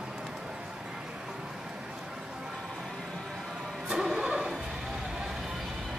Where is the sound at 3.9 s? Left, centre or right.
Centre.